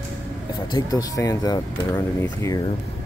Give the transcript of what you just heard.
If I take those fans out that are underneath here,